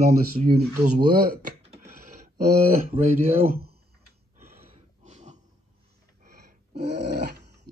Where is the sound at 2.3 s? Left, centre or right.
Right.